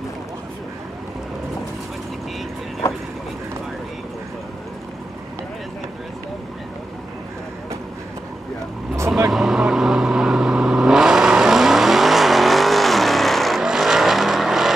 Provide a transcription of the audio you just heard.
Put the cage in and everything to make the car big. It doesn't get the rest of it. Yeah. Come back.